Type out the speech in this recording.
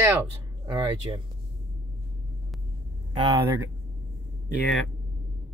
All right, Jim. They're, yeah.